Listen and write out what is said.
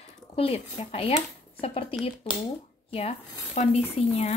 kulit ya Kak ya. Seperti itu ya kondisinya.